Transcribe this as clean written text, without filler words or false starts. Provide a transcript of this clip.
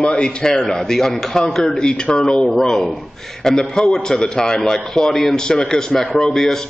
Aeterna, the unconquered eternal Rome. And the poets of the time, like Claudian, Symmachus, Macrobius,